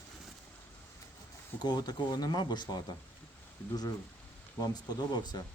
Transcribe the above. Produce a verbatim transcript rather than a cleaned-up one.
У кого такого нема бушлата і дуже вам сподобався.